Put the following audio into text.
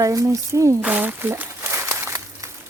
భయమేసి రావట్లే.